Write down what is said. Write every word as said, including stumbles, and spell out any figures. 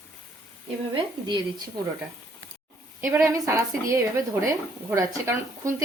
এভাবে দিয়ে দিচ্ছি পুরোটা। এবারে আমি সাঁড়াশি দিয়ে এভাবে ধরে ঘোরাচ্ছি, কারণ খুন্তি।